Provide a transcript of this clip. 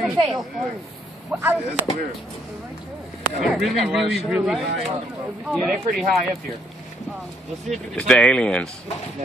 That's weird. They're really, really, really high. Yeah, they're pretty high up here. It's the aliens.